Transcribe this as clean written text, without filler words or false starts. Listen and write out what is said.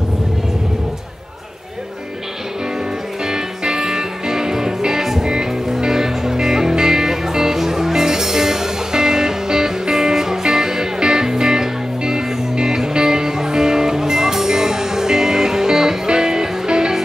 (no speech)